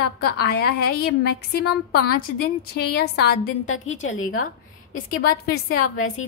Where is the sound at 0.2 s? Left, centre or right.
Left.